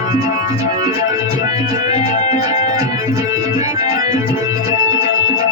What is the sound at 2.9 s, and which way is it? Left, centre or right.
Music, centre.